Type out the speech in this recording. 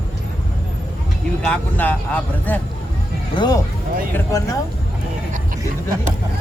ఇవి కాకుండా ఆ బ్రదర్ బ్రో ఎక్కడ కొన్నావు? ఎందుకని?